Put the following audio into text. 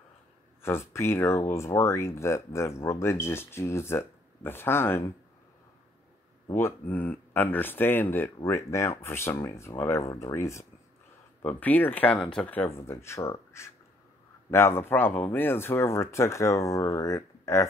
Because Peter was worried that the religious Jews at the time wouldn't understand it written out for some reason, whatever the reason. But Peter kind of took over the church. Now, the problem is, whoever took over it after